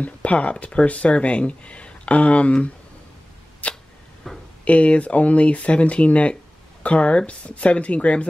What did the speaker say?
Popped per serving is only 17 net carbs, 17 grams.